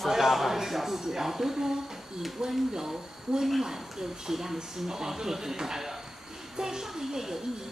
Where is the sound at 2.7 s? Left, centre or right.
Right.